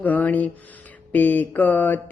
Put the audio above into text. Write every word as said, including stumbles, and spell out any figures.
ઘણી. પેક.